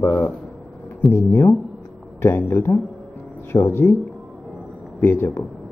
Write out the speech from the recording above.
বা নির্ণেয় ট্রায়াঙ্গেলটা সহজেই পেয়ে যাব।